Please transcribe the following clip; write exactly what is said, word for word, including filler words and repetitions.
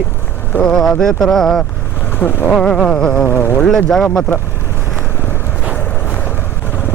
So ಅದೇ ಥರ ಆ, ಒಳ್ಳೆ ಜಾಗ ಮಾತ್ರ.